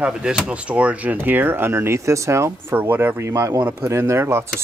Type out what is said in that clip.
Have additional storage in here underneath this helm for whatever you might want to put in there. Lots of